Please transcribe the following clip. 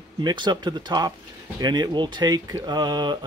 Mix up to the top, and it will take a